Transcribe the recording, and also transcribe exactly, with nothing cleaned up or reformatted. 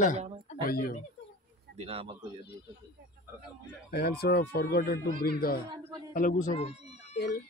Ayyo. Dinamag ko yan dito. I also have forgotten to bring the alagu sabo. L.